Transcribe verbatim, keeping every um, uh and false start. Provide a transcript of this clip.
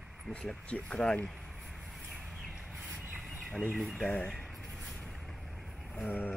នេះស្លឹកជាក្រាញ់អានេះនេះដែរអឺ។